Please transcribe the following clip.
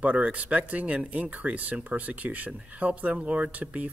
but are expecting an increase in persecution. Help them, Lord, to be